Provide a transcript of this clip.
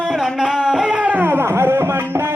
அண்ணா. வாரு மன்ன.